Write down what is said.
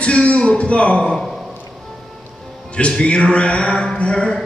To applaud. Just being around her.